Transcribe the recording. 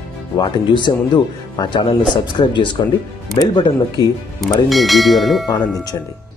వాటిని చూసే ముందు మా ఛానల్ను సబ్స్క్రైబ్ చేసుకోండి, బెల్ బటన్ నొక్కి మరిన్ని వీడియోలను ఆనందించండి.